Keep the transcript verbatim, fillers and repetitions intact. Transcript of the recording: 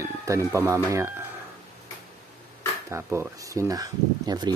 Tanim pa mamaya. Tapos, yun na. Every